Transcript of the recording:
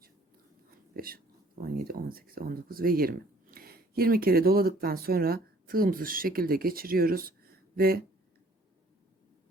5, 17, 18, 19 ve 20. 20 kere doladıktan sonra tığımızı şu şekilde geçiriyoruz ve